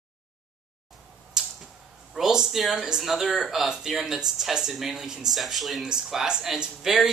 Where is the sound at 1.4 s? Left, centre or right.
Centre.